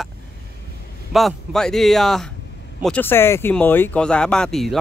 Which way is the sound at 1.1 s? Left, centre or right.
Centre.